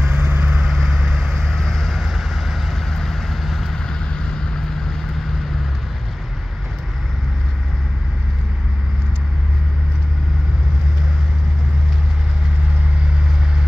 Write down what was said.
(no speech)